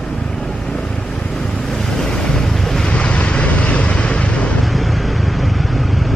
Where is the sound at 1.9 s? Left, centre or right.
Centre.